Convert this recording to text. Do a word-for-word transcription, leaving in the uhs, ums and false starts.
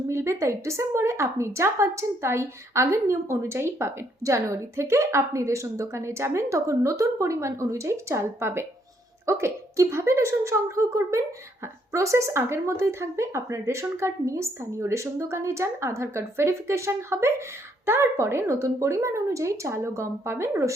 মিলবে। তাই ডিসেম্বরে আপনি যা পাচ্ছেন তাই আগের নিয়ম অনুযায়ী পাবেন। জানুয়ারি থেকে আপনি রেশন দোকানে যাবেন, তখন নতুন পরিমাণ অনুযায়ী চাল পাবেন। ওকে, কিভাবে রেশন সংগ্রহ করবেন? হ্যাঁ, প্রসেস আগের মতোই থাকবে। আপনার রেশন কার্ড নিয়ে স্থানীয় রেশন দোকানে যান, আধার কার্ড ভেরিফিকেশন হবে, তারপরে নতুন পরিমাণ অনুযায়ী চাল ও গম পাবেন।